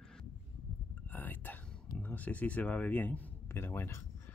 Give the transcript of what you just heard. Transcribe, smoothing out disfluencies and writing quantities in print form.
Ahí está. No sé si se va a ver bien, pero bueno.